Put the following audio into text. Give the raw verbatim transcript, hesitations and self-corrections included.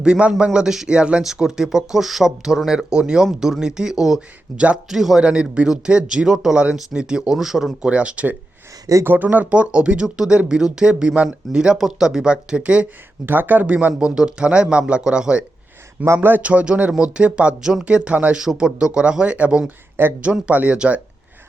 বিমান বাংলাদেশ এয়ারলাইন্স কর্তৃপক্ষ সব ধরনের অনিয়ম, দুর্নীতি ও যাত্রী হয়রানির বিরুদ্ধে জিরো টলারেন্স নীতি অনুসরণ করে আসছে। এই ঘটনার পর অভিযুক্তদের বিরুদ্ধে বিমান নিরাপত্তা বিভাগ থেকে ঢাকার বিমানবন্দর থানায় মামলা করা হয়। মামলায় ছয়জনের মধ্যে পাঁচজনকে থানায় সোপর্দ করা হয় এবং একজন পালিয়ে যায়।